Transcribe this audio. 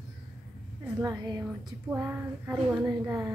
Ela é tipo a aruanas da